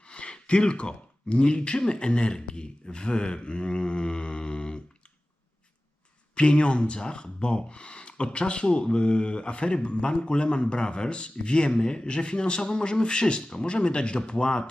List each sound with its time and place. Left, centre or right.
0.1 s gasp: left
1.9 s speech: left
6.3 s speech: left